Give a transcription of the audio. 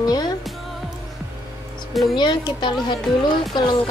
Sebelumnya kita lihat dulu kelengkapan.